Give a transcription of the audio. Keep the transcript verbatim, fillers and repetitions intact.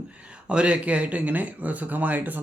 അവരെയൊക്കെ ആയിട്ട് ഇങ്ങനെ സുഖമായിട്ട്.